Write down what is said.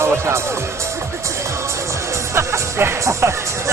Mało czasu.